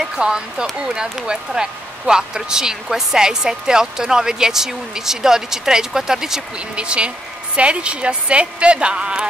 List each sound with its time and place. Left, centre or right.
0.0 s a woman's voice: centre